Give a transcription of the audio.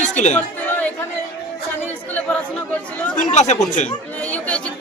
স্কুলে? পড়ছিল, এখানে সানি স্কুলে পড়াশোনা করছিল। কোন ক্লাসে পড়ছে? ইউকেজি।